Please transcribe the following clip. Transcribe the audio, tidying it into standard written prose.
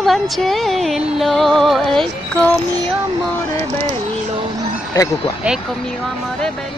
Giovancello, ecco mio amore bello. Ecco qua. Ecco mio amore bello.